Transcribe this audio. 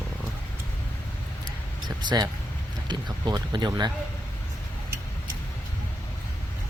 แซ่บๆ กินข้าวโพดคุณโยมนะ